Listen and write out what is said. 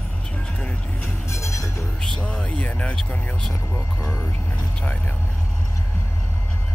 So he's going to do the regular side. Yeah, now he's going to the other side of well cars, and they're going to tie it down there.